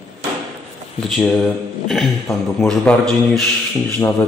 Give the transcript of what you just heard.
Gdzie Pan Bóg może bardziej niż nawet